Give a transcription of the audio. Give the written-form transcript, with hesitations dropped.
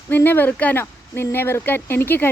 നിന്നെ വെറുക്കാനോ? നിന്നെ വെറുക്കാൻ എനിക്ക്